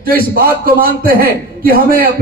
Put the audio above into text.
जो इस बात को मानते हैं कि हमें।